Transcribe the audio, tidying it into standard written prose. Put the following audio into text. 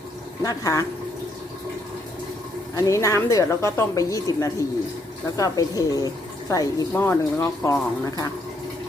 นะคะ อันนี้น้ำเดือดแล้วก็ต้มไป20 นาที แล้วก็ไปเทใส่อีกหม้อหนึ่งแล้วก็กรองนะคะ